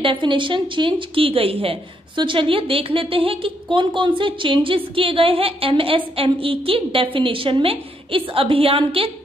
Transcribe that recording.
Definition change की गई है। सो चलिए देख लेते हैं कि कौन कौन से चेंजेस किए गए हैं MSME की डेफिनेशन में इस अभियान के।